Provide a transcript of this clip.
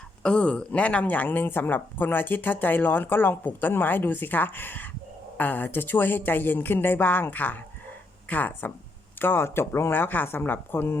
แนะนำอย่างหนึ่งสำหรับคนวันอาทิตย์ถ้าใจร้อนก็ลองปลูกต้นไม้ดูสิคะ จะช่วยให้ใจเย็นขึ้นได้บ้างค่ะ ค่ะก็จบลงแล้วค่ะสำหรับคน